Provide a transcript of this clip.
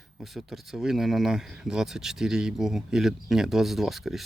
Ось от торцевий, наверное, на 24, їй богу. Или, ні, 22, скоріше.